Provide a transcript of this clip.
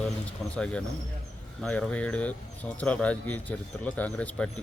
నుంచి కొనసాగాను. నా 27 సంవత్సరాల రాజకీయ చరిత్రలో కాంగ్రెస్ పార్టీ.